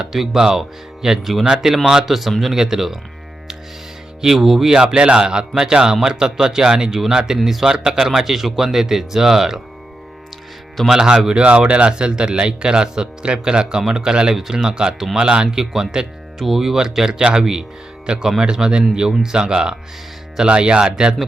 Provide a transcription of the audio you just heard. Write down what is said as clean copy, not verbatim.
सात्विक भाव या जीवनातील महत्त्व समजून घेतलं. ही ओवी आपल्याला आत्म्याच्या अमरतत्वाची आणि जीवनातील निस्वार्थ कर्माची शिकवण देते. जर तुम्हाला हा व्हिडिओ आवडला असेल तर लाईक करा, सबस्क्राईब करा, कमेंट करायला विसरू नका. तुम्हाला आणखी कोणत्या ओवीवर चर्चा हवी तर कमेंट्समध्ये येऊन सांगा. चला, या आध्यात्मिक.